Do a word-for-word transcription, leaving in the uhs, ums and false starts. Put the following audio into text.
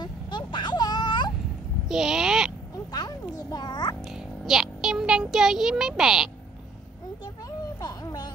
Em cãi ơi. Dạ. Em cãi làm gì được? Dạ em đang chơi với mấy bạn. Em chơi với mấy bạn.